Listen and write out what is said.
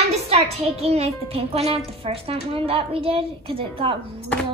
Time to start taking like the pink one out, the first one that we did, because it got real.